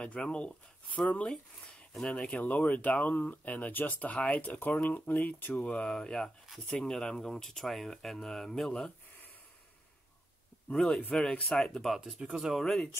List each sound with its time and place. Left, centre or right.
0.0 s speech: left
5.9 s speech: centre
10.7 s speech: centre
12.0 s speech: centre